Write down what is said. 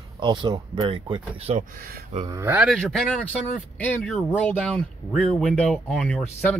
also very quickly. So that is your panoramic sunroof and your roll down rear window on your